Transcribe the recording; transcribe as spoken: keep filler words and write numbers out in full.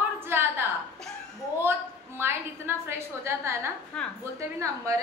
और ज्यादा बहुत माइंड इतना फ्रेश हो जाता है ना। हाँ। बोलते भी ना मरे।